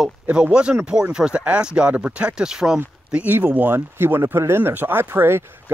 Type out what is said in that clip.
If it wasn't important for us to ask God to protect us from the evil one, he wouldn't have put it in there. So I pray,